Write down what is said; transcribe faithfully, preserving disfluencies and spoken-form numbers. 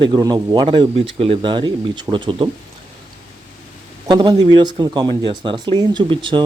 దగ్గర ఉన్న వాడరేవు బీచ్కి వెళ్ళే దారి, బీచ్ కూడా చూద్దాం. కొంతమంది వీడియోస్ కింద కామెంట్ చేస్తున్నారు, అసలు ఏం చూపించావు?